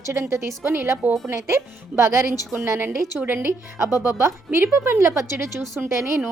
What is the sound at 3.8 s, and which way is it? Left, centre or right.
Speech, right.